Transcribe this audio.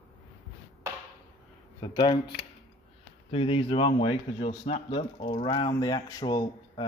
So don't do these the wrong way because you'll snap them, or round the actual